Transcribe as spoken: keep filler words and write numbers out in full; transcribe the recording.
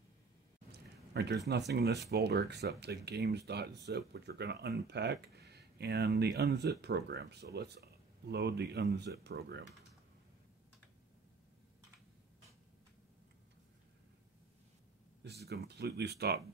All right, there's nothing in this folder except the games dot zip, which we're gonna unpack, and the unzip program. So let's load the unzip program. This is completely stock